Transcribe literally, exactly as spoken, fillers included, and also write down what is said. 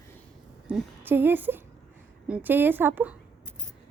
చెయ్యేసి చెయ్యేసి ఆపు.